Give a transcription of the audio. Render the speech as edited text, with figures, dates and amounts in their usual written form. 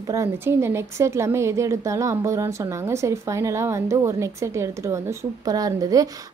சூப்பராக இருந்துச்சு. இந்த நெக் செட் எல்லாமே எது எடுத்தாலும் 50 ரூபான்னு சொன்னாங்க. சரி, ஃபைனலாக வந்து ஒரு நெக் செட் எடுத்துகிட்டு வந்து சூப்பராக இருந்தது.